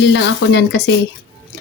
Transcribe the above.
Lang ako niyan kasi.